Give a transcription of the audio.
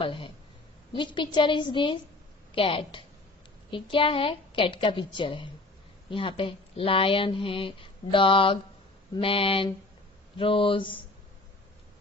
है। Which picture is this? Cat. ये क्या है? कैट का पिक्चर है। यहाँ पे लायन है, डॉग, मैन, रोज।